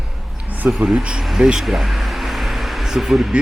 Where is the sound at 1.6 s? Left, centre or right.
Centre.